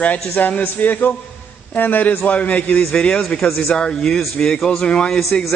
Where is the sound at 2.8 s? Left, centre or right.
Centre.